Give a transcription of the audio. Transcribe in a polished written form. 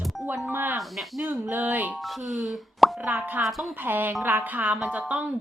อ้วนมากแบบเนี้ยหนึ่งเลยคือราคาต้องแพง ราคามันจะต้อง